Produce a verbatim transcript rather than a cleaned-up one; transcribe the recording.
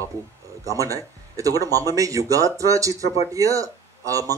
ආපු ගමන. එතකොට මම මේ යුගාත්‍රා චිත්‍රපටිය මං.